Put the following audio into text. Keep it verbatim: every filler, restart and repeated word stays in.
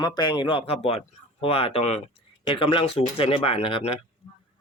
มาแปลงอีกรอบครับบอร์ดเพราะว่าต้องเฮ็ดกำลังสูงใส่ในบ้านนะครับนะ